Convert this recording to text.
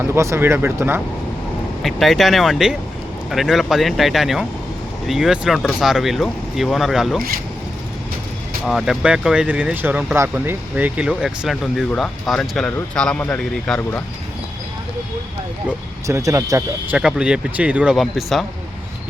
అందుకోసం వీడియో పెడుతున్నా. ఇది టైటానియం అండి, 2015 టైటానియం. ఇది యూఎస్లో ఉంటారు సార్ వీళ్ళు, ఈ ఓనర్ వాళ్ళు. 71,000 తిరిగింది, షోరూమ్ ట్రాక్ ఉంది, వెహికల్ ఎక్సలెంట్ ఉంది. ఇది కూడా ఆరెంజ్ కలర్, చాలామంది అడిగారు ఈ కారు కూడా. చిన్న చిన్న చెకప్లు చేపించి ఇది కూడా పంపిస్తా.